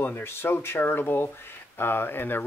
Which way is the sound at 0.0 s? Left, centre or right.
Left.